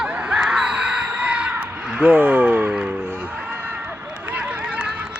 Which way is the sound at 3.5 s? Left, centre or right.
Right.